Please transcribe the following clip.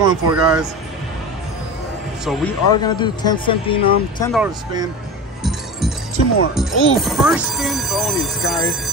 Going for, guys. So we are gonna do 10-cent denom, $10 spin. Two more. Oh, first spin bonus, guys.